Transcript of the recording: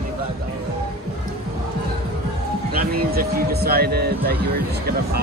That means if you decided that you were just gonna buy